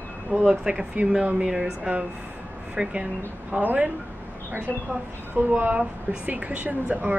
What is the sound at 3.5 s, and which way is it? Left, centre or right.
Speech, right.